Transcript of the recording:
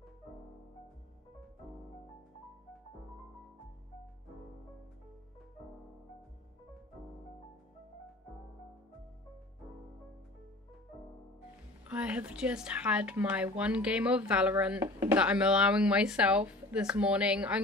I have just had my one game of Valorant that I'm allowing myself this morning. I'm